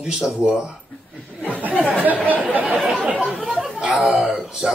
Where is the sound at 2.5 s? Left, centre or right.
Right.